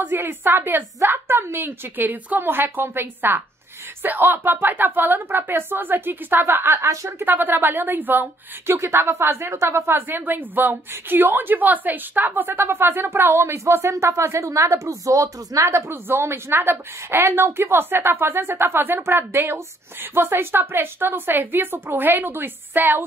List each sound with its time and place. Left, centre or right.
0.0 s a woman's voice: right
7.2 s a woman's voice: right
8.7 s a woman's voice: right
12.4 s speech: right
15.9 s a woman's voice: right